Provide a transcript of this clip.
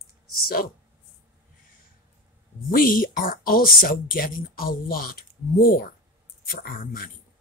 So we are also getting a lot more for our money.